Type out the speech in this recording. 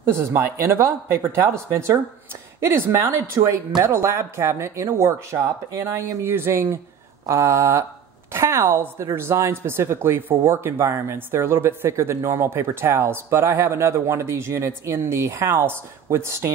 This is my Innova paper towel dispenser. It is mounted to a metal lab cabinet in a workshop, and I am using towels that are designed specifically for work environments. They're a little bit thicker than normal paper towels, but I have another one of these units in the house with